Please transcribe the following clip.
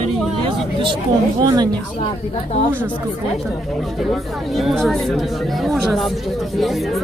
Лезут пешком, вон они. Ужас какой-то. Ужас. Ужас.